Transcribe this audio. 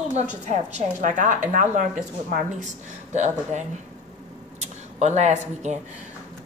Lunches have changed. Like I learned this with my niece the other day or last weekend.